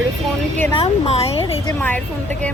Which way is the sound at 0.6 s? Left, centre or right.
Centre.